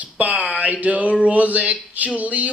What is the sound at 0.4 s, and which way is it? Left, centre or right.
Speech, right.